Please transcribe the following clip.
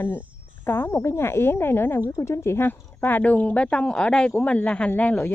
Có một cái nhà yến đây nữa nè quý cô chú anh chị ha. Và đường bê tông ở đây của mình là hành lang lộ.